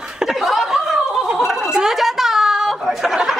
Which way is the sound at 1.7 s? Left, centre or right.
Centre.